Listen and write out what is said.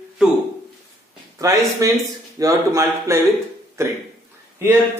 2. Thrice means you have to multiply with 3. Here